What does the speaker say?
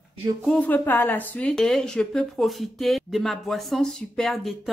Je couvre par la suite et je peux profiter de ma boisson super détox.